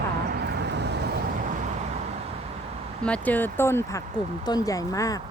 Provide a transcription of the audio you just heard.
ค่ะ มาเจอต้นผักกุ่มต้นใหญ่มาก